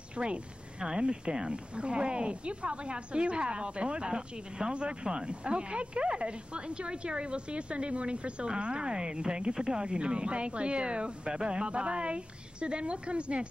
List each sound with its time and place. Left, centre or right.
0.2 s speech: right